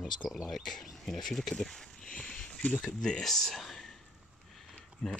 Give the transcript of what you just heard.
It's got like, you know, if you look at this, you know,